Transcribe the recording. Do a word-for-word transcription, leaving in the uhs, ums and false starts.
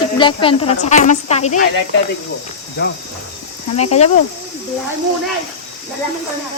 Black panther আছে। আয় আমার সাথে আয় রে। হাইলাইটটা দেখবো। আমি একা যাবো।